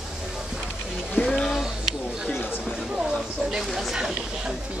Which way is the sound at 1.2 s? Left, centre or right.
Centre.